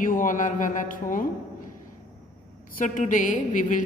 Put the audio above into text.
You all are well at home. So today we will